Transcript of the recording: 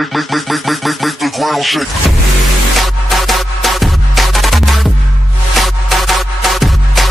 Make the ground shake.